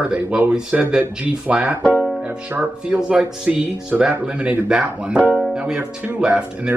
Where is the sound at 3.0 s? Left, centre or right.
Centre.